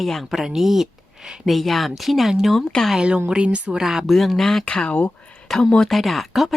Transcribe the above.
อย่างประณีต ในยามที่นางโน้มกายลงรินสุราเบื้องหน้าเขา โทโมตาดะก็